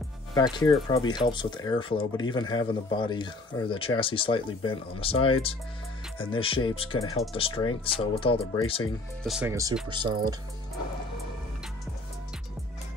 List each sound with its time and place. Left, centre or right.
0.3 s speech: centre
9.2 s speech: centre